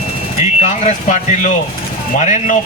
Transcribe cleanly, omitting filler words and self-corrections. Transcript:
ఈ కాంగ్రెస్ పార్టీలో మరెన్నో.